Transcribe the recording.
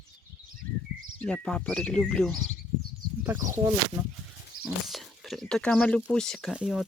Я папороть люблю. Так холодно. Ось така малюпусіка. І от.